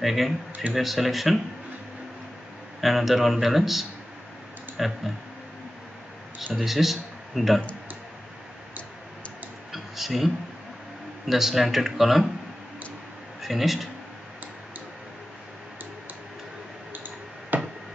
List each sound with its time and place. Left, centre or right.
0.0 s speech: centre
2.8 s speech: centre
6.5 s speech: centre
9.7 s a sound: centre
11.2 s speech: centre
13.4 s a man's voice: centre
16.9 s clicking: right